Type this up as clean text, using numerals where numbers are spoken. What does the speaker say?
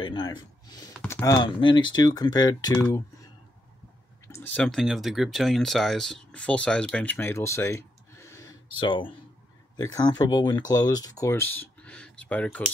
Knife. Manix 2 compared to something of the Griptilian size, full-size Benchmade, we'll say. So they're comparable when closed. Of course, Spyderco